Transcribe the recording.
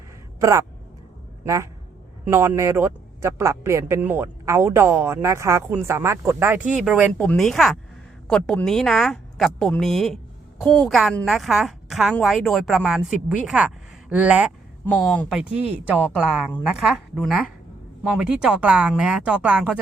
ปรับ นะ นอนในรถจะปรับเปลี่ยนเป็นโหมด outdoor นะคะ คุณสามารถกดได้ที่บริเวณปุ่มนี้ค่ะ กดปุ่มนี้นะ กับปุ่มนี้คู่กันนะคะค้างไว้โดยประมาณ 10 วิค่ะ และมองไปที่จอกลางนะคะ ดูนะ มองไปที่จอกลางนะจอกลางเขาจะ